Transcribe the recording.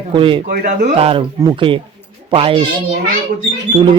করে তার মুখে পায়েস তুলে।